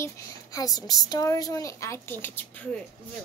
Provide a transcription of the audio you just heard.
Has some stars on it. I think it's really